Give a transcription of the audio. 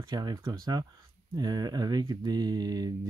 Qui arrive comme ça, avec des